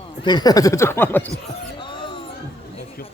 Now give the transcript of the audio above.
저 조그만 거 좀.